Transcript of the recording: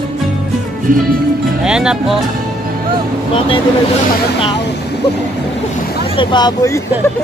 Ayan na po. Mga teddy bear ko na parang tao. Kasi baboy.